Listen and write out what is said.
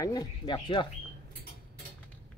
Này, đẹp chưa?